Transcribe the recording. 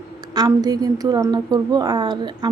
আম দিয়ে কিন্তু রান্না করব। আর।